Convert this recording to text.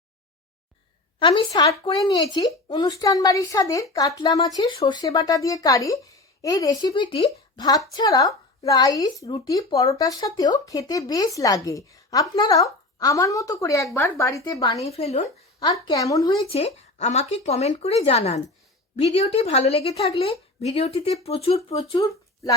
আমি সার্ভ করে নিয়েছি অনুষ্ঠান বাড়ির স্বাদের কাতলা মাছের সর্ষে বাটা দিয়ে কারি। এই রেসিপিটি ভাত ছাড়াও রাইস, রুটি, পরোটার সাথেও খেতে বেশ লাগে। আপনারাও আমার মতো করে একবার বাড়িতে বানিয়ে ফেলুন আর কেমন হয়েছে আমাকে কমেন্ট করে জানান। ভিডিওটি ভালো লেগে থাকলে ভিডিওটিতে প্রচুর প্রচুর।